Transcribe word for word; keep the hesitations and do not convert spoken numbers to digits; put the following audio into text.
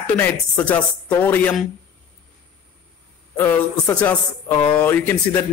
Actinides such as thorium, uh, such as uh, you can see that.